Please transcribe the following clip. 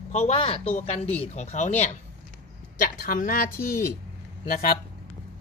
เพราะว่าตัวกันดีดของเขาเนี่ย จะทำหน้าที่ นะครับ